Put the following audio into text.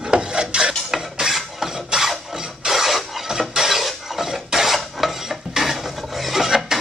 (no speech)